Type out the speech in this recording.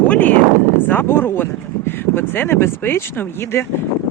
Колії заборонено, бо це небезпечно, їде.